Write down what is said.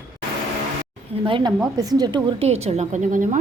இது மாதிரி நம்ம பிசைஞ்சுட்டு உருட்டி வச்சிடலாம். கொஞ்சம் கொஞ்சமாக.